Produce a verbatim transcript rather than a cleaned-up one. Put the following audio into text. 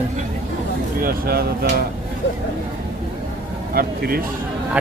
বিক্রি আসা দাদা আটত্রিশ।